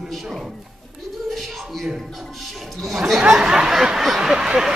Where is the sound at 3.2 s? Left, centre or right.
Centre.